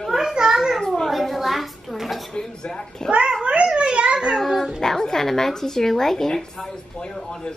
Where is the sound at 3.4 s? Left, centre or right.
Right.